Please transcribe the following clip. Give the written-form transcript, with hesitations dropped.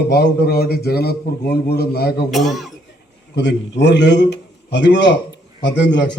బాగుంటారు కాబట్టి జగన్నాథ్పూర్, గోండుగూడెం, నాయకగూడెం కొద్ది రోడ్ లేదు, అది కూడా 18 లక్షలు.